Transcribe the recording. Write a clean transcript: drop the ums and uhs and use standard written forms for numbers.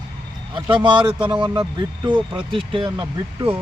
ಹಠಮಾರಿತನವನ್ನು ಬಿಟ್ಟು, ಪ್ರತಿಷ್ಠೆಯನ್ನು ಬಿಟ್ಟು.